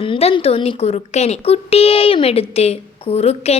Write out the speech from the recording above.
അന്തം തോന്നി കുറുക്കന്. കുട്ടിയെയുമെടുത്ത് കുറുക്കൻ.